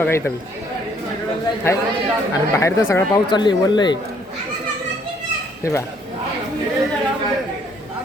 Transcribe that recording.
बघा इथं बी. हाय. आणि बाहेर तर सगळा पाऊस चालली, वल्ल आहे. हे बघा.